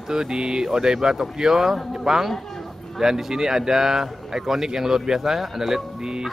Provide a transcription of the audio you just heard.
Itu di Odaiba, Tokyo, Jepang. Dan di sini ada ikonik yang luar biasa. Anda lihat di